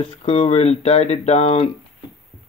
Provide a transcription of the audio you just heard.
Screw will tight it down.